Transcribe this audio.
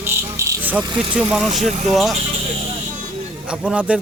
সব কিছু মানুষের দোয়া, আপনাদের।